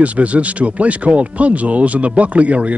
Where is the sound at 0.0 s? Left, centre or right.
Right.